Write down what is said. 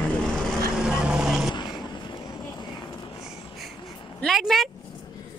Lightman.